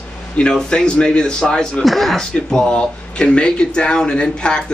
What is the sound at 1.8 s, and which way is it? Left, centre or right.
Speech, centre.